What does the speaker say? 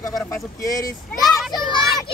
Agora faz o que eles? Deixa o like.